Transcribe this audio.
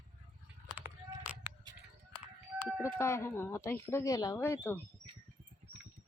इकडं काय? हा, आता इकडं गेला होय तो.